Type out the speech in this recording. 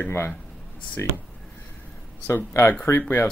Sigma C. So creep, we have